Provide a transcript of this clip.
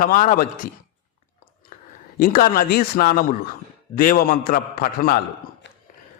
సమాన భక్తి. ఇంకా నదీ స్నానములు, దేవమంత్ర పఠనాలు.